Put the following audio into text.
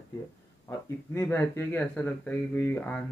है और इतनी बहती है कि ऐसा लगता है कि कोई।